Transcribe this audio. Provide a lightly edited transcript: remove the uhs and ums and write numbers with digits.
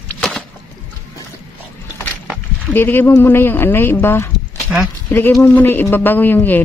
Ilagay mo muna yung ano, iba. Ha? Ilagay mo muna yung iba bago yung yelo.